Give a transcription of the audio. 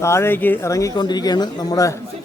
താഴേക്ക് ഇറങ്ങിക്കൊണ്ടിരിക്കുകയാണ് നമ്മുടെ.